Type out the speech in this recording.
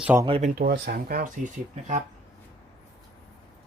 2ก็จะเป็นตัว 3940 นะครับ